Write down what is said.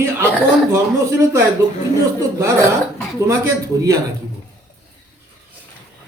আপন ধর্মশীলতায় দক্ষিণহস্ত দ্বারা তোমাকে ধরিয়া রাখিব।